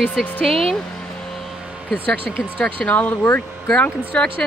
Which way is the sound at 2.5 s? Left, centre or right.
Left.